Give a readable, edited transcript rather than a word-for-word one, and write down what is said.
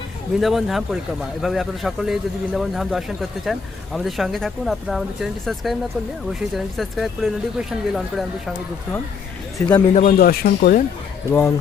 বৃন্দাবন ধাম পরিক্রমা। এভাবে আপনারা সকলে যদি বৃন্দাবন ধাম দর্শন করতে চান, আমাদের সঙ্গে থাকুন। আপনারা আমাদের চ্যানেলটি সাবস্ক্রাইব না করলে অবশ্যই চ্যানেলটি সাবস্ক্রাইব করে notification bell on করে আমাদের সঙ্গে যুক্ত হন। শ্রীধাম বৃন্দাবন দর্শন করেন এবং।